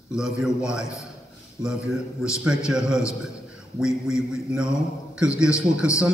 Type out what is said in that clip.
Love your wife. Respect your husband. No, because guess what? Because some